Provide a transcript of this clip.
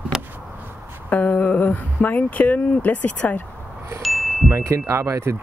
Mein Kind lässt sich Zeit. Mein Kind arbeitet.